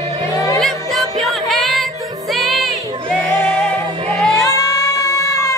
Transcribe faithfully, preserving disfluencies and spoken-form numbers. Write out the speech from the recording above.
Lift up your hands and sing. Yeah, yeah.